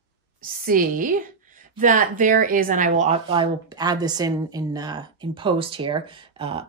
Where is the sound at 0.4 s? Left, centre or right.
Right.